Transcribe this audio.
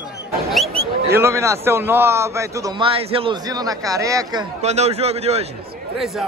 Iluminação nova e tudo mais, reluzindo na careca. Quando é o jogo de hoje? 3-1.